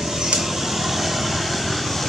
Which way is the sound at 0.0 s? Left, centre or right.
Centre.